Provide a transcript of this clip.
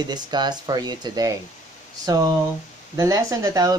Discuss for you today. So, the lesson that I will